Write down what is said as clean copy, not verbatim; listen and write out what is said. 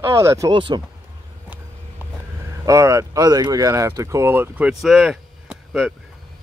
Oh, that's awesome. All right, I think we're gonna have to call it quits there. But